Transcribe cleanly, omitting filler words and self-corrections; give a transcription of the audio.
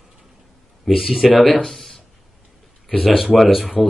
Mais si c'est l'inverse, que ça soit la souffrance.